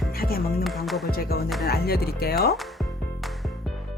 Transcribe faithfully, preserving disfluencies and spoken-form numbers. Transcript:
먹는 방법을 제가 오늘은 알려드릴게요.